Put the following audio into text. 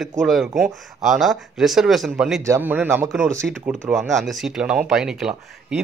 கூட இருக்கும். ஆனால் ரிசர்வேஷன் பண்ணி ஜம்முன்னு நமக்குன்னு ஒரு சீட்டு கொடுத்துருவாங்க. அந்த சீட்டில் நம்ம பயணிக்கலாம்.